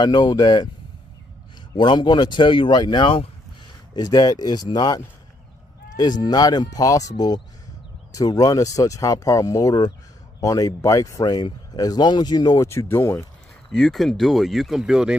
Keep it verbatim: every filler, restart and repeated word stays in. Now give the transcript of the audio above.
I know that what I'm gonna tell you right now is that it's not, it's not impossible to run a such high power motor on a bike frame. As long as you know what you're doing, you can do it. You can build any.